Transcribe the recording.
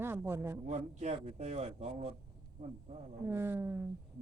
งามโพดแล้ว งวนแก้ไปใส่ไว้สองรถมันตัวเรา อืม